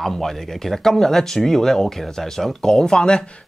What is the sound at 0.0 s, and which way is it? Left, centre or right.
Speech, centre.